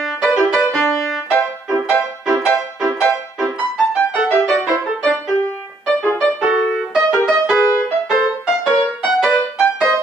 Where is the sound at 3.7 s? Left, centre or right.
Centre.